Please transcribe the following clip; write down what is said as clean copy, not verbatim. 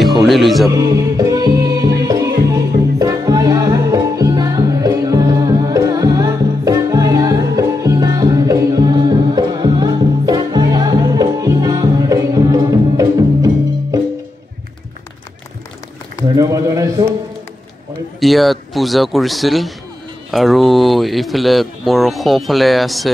দেখুৱাবলৈ লৈ যাম। ধন্যবাদ জনাইছোঁ। ইয়াত পূজা কৰিছিল আৰু এইফালে মোৰ সোঁফালে আছে।